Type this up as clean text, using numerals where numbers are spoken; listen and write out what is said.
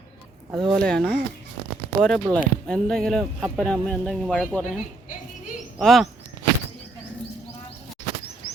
അതുപോലെയാണ് ഓരോ പിള്ളേരും. എന്തെങ്കിലും അപ്പനും അമ്മയും എന്തെങ്കിലും വഴക്ക് പറഞ്ഞാൽ ആ.